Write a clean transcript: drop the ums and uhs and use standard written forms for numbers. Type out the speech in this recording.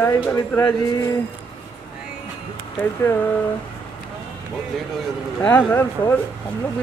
हाय पवित्रा जी, कैसे हो? बहुत लेट हो गया तुम। हाँ सर, सर हम लोग।